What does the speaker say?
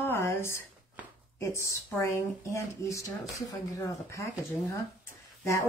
Because it's spring and Easter. Let's see if I can get it out of the packaging, huh? That